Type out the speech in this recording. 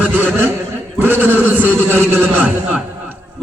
28 പുഴയ്ക്ക് നൽകുന്ന സേതു കരിങ്കല്ലത്താണി.